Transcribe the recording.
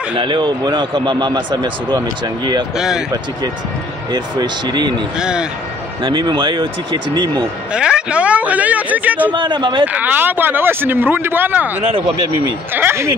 Na leo umeona kwamba Mama Samia Suluhu amechangia kwa kulipa tiketi 20,000. Na mimi mwa hiyo tiketi nimo. Na wewe kwenye hiyo tiketi? Ndio maana mama yetu. Ah bwana, wewe si ni Mrundi bwana. Ndio nakwambia mimi. Mimi.